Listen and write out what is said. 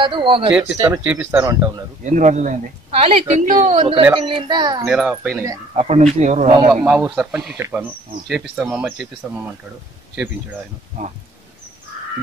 చేపిస్తాను చేపిస్తాను అంటా ఉన్నారు. ఎన్ని రోజులైంది? ఒక నెల పైన. అప్పటి నుంచి ఎవరు? మా ఊరు సర్పంచ్కి చెప్పాను, చేపిస్తామమ్మ చేపిస్తామమ్మ అంటాడు, చేపించాడు ఆయన.